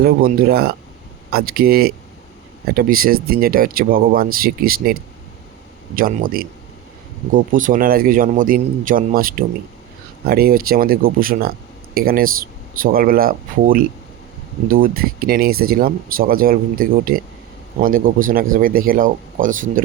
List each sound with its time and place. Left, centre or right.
0.0 s a man's voice: right
6.0 s a man's voice: right